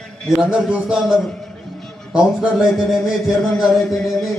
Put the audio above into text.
మీరందరూ చూస్తూ ఉన్నారు, కౌన్సిలర్లు అయితేనేమి, చైర్మన్ గారు అయితేనేమి.